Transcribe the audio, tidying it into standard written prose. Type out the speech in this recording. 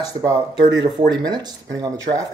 About 30 to 40 minutes, depending on the traffic.